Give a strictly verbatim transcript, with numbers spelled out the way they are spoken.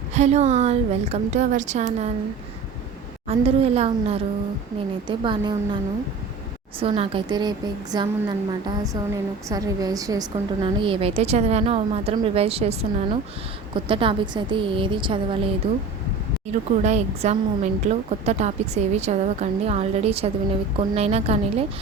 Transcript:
Hello all, welcome to our channel. అందరూ ఎలా ఉన్నారు? నేనైతే బాగానే ఉన్నాను. సో నాకైతే రేపు ఎగ్జామ్ ఉందన్నమాట. సో నేను ఒకసారి రివైజ్ చేసుకుంటున్నాను. ఏవైతే చదివానో అవి మాత్రం రివైజ్ చేస్తున్నాను. కొత్త టాపిక్స్ అయితే ఏది చదవలేదు. మీరు కూడా ఎగ్జామ్ మూమెంట్లో కొత్త టాపిక్స్ ఏవి చదవకండి. ఆల్రెడీ చదివినవి కొన్నైనా కానీలే.